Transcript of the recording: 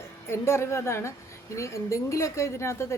എന്റെ അറിവ് അതാണ്. ഇനി എന്തെങ്കിലുമൊക്കെ ഇതിനകത്ത്.